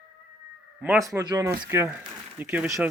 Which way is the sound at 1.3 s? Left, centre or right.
Right.